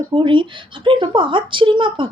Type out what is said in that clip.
கோழி அப்படியே ரொம்ப ஆச்சரியமாக.